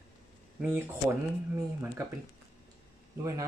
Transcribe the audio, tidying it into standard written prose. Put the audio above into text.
มีขนมีเหมือนกับเป็น ด้วยนะ